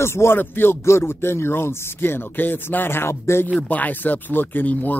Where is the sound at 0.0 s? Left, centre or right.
Left.